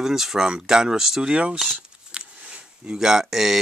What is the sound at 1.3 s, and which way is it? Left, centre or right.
Speech, centre.